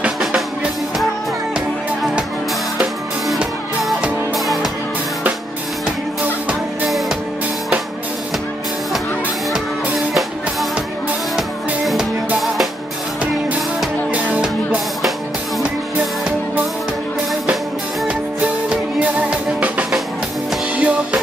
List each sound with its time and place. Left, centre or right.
11.3 s music: centre
14.1 s music: centre
18.7 s music: centre